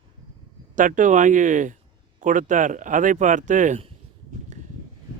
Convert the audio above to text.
தட்டு வாங்கி கொடுத்தார். அதை பார்த்து.